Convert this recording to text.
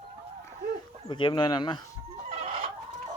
ไปเก็บหน่วยนั้นมา